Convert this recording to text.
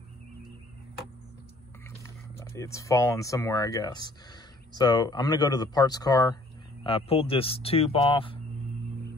It's fallen somewhere, I guess. So I'm gonna go to the parts car, pulled this tube off.